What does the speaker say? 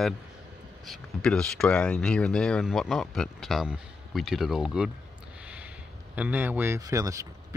A bit of a strain here and there and whatnot, but we did it all good. And now we've found this